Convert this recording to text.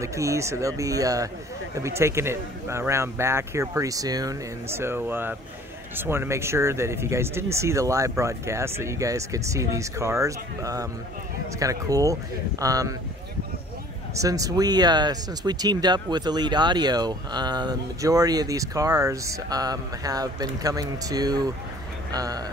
The keys, so they'll be taking it around back here pretty soon. And so just wanted to make sure that if you guys didn't see the live broadcast, that you guys could see these cars. It's kind of cool. Since we teamed up with Elite Audio, the majority of these cars have been coming to